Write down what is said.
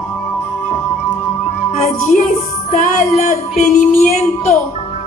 Allí está el advenimiento.